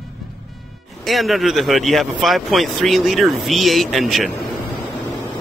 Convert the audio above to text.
And under the hood, you have a 5.3 liter V8 engine.